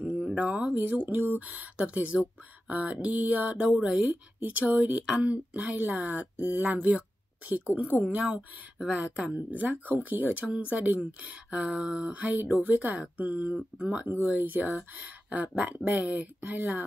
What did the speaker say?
Đó, ví dụ như tập thể dục, đi đâu đấy, đi chơi, đi ăn hay là làm việc thì cũng cùng nhau, và cảm giác không khí ở trong gia đình hay đối với cả mọi người, bạn bè hay là.